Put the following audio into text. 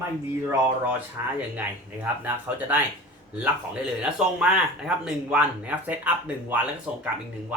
ไม่รีรอรอช้ายังไงนะครับนะเขาจะได้รับของได้เลยนะส่งมานะครับ1วันนะครับ set up 1วันแล้วก็ส่งกลับอีก 1 วัน